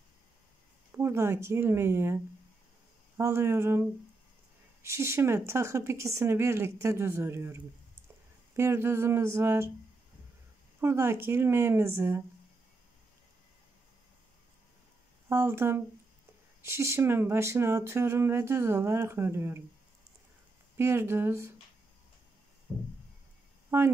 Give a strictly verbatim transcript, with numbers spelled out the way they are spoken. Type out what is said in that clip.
Buradaki ilmeği alıyorum. Şişime takıp ikisini birlikte düz örüyorum. Bir düzümüz var. Buradaki ilmeğimizi aldım. Şişimin başına atıyorum ve düz olarak örüyorum. Bir düz. Aynı.